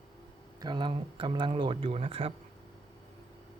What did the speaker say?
กำลังโหลดอยู่นะครับ